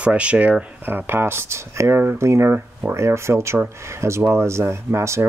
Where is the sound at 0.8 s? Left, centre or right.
Right.